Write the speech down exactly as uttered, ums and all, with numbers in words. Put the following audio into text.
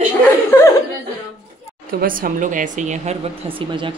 तो बस हम लोग ऐसे ही हैं, हर वक्त हंसी मजाक।